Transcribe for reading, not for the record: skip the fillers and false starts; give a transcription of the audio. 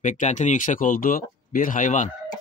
Beklentinin yüksek olduğu bir hayvan.